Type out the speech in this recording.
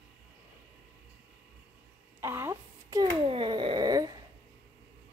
After.